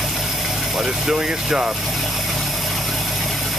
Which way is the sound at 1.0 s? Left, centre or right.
Centre.